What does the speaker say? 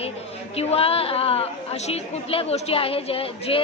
किंवा अशी कुठल्या गोष्टी आहे जे जे.